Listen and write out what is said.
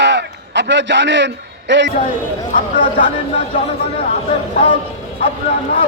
আপনারা জানেন, এই আপনারা জানেন না জনগণের হাতের পালস আপনারা না।